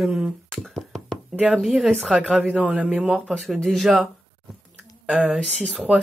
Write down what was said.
Derby restera gravé dans la mémoire parce que déjà 6-3,